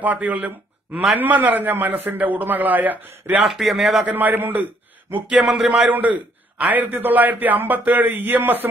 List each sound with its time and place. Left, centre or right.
0.0 s a man's voice: right
3.4 s a man's voice: centre
4.0 s a man's voice: right
5.2 s a man's voice: centre
5.9 s a man's voice: right